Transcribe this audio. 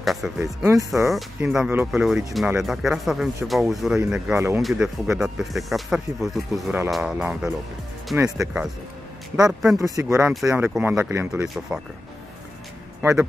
Ca să vezi. Însă, fiind anvelopele originale, dacă era să avem ceva uzură inegală, unghiul de fugă dat peste cap, s-ar fi văzut uzura la anvelope. Nu este cazul. Dar pentru siguranță i-am recomandat clientului să o facă. Mai departe.